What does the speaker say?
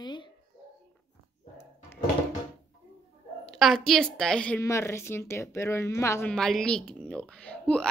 Aquí está, es el más reciente, pero el más maligno.